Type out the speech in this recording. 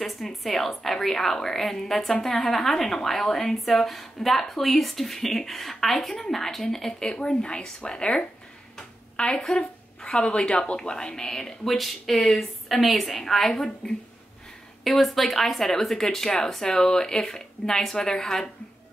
Consistent sales every hour, and that's something I haven't had in a while, and so that pleased me. I can imagine if it were nice weather, I could have probably doubled what I made, which is amazing. It was like I said, it was a good show, so if nice weather had